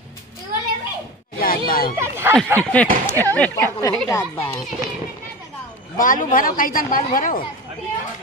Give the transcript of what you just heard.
जात बा। ऊपर को नहीं जात बा। बालू भरो, कहीं बालू भरो।